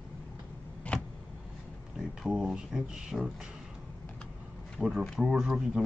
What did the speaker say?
A Pujols insert. Woodruff Brewers rookie.